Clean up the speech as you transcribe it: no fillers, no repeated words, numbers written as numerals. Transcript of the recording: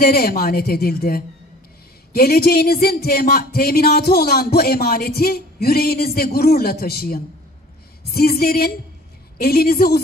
Emanet edildi. Geleceğinizin teminatı olan bu emaneti yüreğinizde gururla taşıyın. Sizlerin elinizi